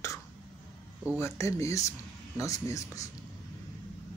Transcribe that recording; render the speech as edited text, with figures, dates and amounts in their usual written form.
Ou até mesmo nós mesmos.